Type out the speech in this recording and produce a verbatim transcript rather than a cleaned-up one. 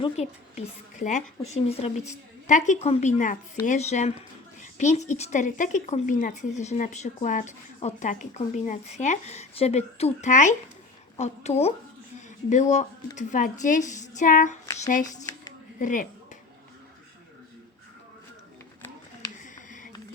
Drugie piskle musimy zrobić takie kombinacje, że pięć i cztery, takie kombinacje, że na przykład o takie kombinacje, żeby tutaj, o tu było dwadzieścia sześć ryb.